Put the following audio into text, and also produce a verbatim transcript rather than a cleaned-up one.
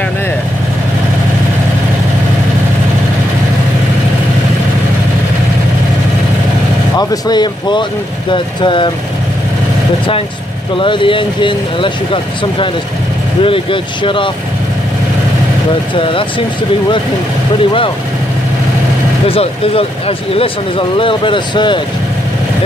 Down there. Obviously important that um, the tank's below the engine, unless you've got some kind of really good shut off. But uh, that seems to be working pretty well. There's a, there's a, as you listen, there's a little bit of surge.